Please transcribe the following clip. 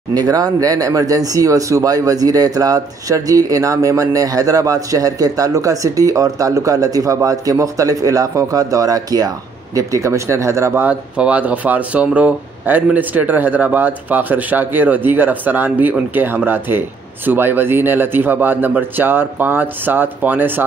निगरान rain emergency और सूबाई वज़ीर इत्तलाआत शर्जील इनाम मेमन ने हैदराबाद शहर के तालुका सिटी और तालुका लतीफ़ाबाद के मुख्तलिफ इलाकों का दौरा किया। Deputy commissioner Hyderabad Fawad Ghaffar Soomro, administrator Hyderabad Fakhir Shakir और दीगर अफसरान भी उनके हमरा थे। सूबाई वज़ीर ने लतीफ़ाबाद नंबर 4, 5, 7, 6.75।